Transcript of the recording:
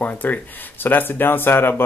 4 and 3. So that's the downside